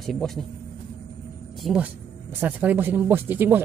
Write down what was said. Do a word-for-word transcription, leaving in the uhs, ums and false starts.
Si bos nih. Cicing bos, besar sekali bos ini bos, cicing bos.